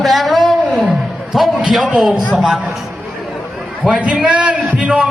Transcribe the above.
แดงลง ธงเขียวโบกสะบัด ขอให้ทีมงานพี่น้อง